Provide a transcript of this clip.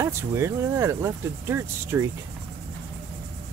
That's weird. Look at that. It left a dirt streak.